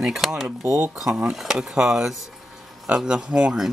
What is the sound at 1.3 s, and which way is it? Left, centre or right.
Speech, centre.